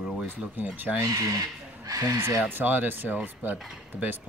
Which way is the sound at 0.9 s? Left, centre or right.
Right.